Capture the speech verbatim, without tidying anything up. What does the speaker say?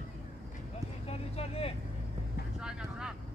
Charlie, Charlie, Charlie.